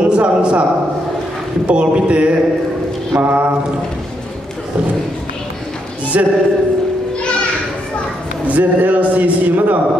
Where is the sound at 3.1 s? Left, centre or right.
Right.